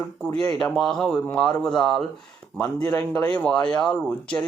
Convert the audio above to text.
இடமாக மாறுவதால் மந்திரங்களை வாயால்.